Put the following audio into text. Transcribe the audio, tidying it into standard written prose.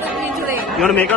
You want to make